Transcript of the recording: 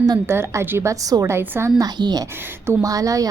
नंतर अजिबात सोडायचा नाही आहे तुम्हाला.